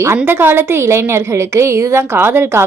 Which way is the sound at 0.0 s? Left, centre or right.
Right.